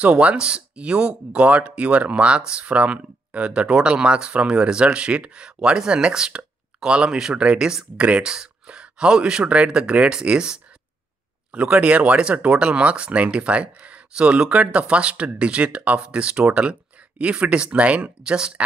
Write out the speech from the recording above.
So once you got your marks from the total marks from your result sheet, what is the next column you should write is grades. How you should write the grades is, look at here, what is the total marks? 95. So look at the first digit of this total. If it is 9, just